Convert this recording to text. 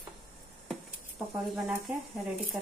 पकौड़ी बना के रेडी कर।